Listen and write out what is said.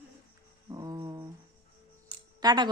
ও, tata.